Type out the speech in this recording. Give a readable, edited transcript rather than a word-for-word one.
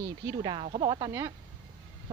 ที่ดูดาวเขาบอกว่าตอนเนี้ย